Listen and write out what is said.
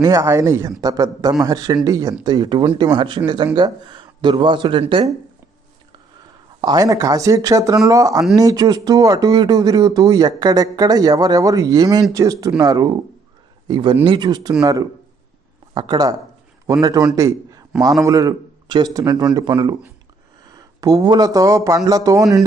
ఆయన ఎంత పెద్ద మహర్షి అండి, ఎంత ఎటువంటి మహర్షి నిజంగా దుర్వాసుడంటే. ఆయన కాశీక్షేత్రంలో అన్నీ చూస్తూ అటు ఇటు తిరుగుతూ ఎక్కడెక్కడ ఎవరెవరు ఏమేం చేస్తున్నారు ఇవన్నీ చూస్తున్నారు. అక్కడ ఉన్నటువంటి మానవులు చేస్తున్నటువంటి పనులు, పువ్వులతో పండ్లతో నిండి.